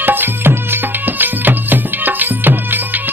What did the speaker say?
(no speech)